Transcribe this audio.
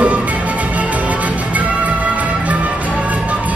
(no speech)